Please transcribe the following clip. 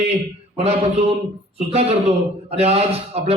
मनापासून सूचना करतो आणि आज आपल्या.